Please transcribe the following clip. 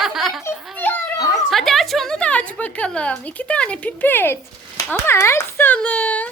Hadi aç onu da aç bakalım. İki tane pipet. Ama Elsa'lı.